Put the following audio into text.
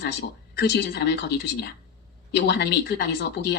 하시고 그 지으신 사람을 거기 두시니라. 여호와 하나님이 그 땅에서 보기에.